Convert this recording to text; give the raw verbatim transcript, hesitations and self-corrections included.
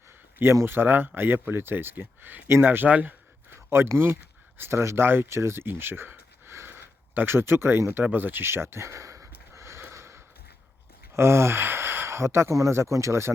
Є мусора, а є поліцейські. І, на жаль, одні страждають через інших. Так що цю країну треба зачищати. Е, Отак у мене закінчилася.